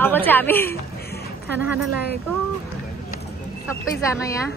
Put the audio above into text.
अब चाहिँ हामी खाना खान लागेको सबैजना यहाँ।